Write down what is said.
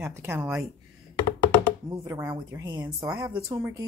Have to kind of like move it around with your hands. So I have the turmeric.